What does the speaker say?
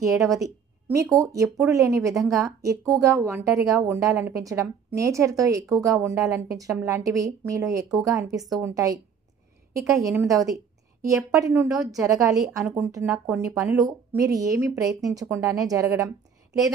ఏడవది, మీకు ఎప్పుడు లేని విధంగా ఎక్కువగా ఒంటరిగా ఉండాలనిపించడం, నేచర్తో ఎక్కువగా ఉండాలనిపించడం లాంటివి మీలో ఎక్కువగా అనిపిస్తూ ఉంటాయి. ఇక ఎనిమిదవది, ఎప్పటి నుండో జరగాలి అనుకుంటున్న కొన్ని పనులు మీరు ఏమీ ప్రయత్నించకుండానే జరగడం లేదా.